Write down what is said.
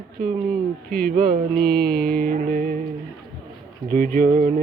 তুমি কি বানিলে দুজনে।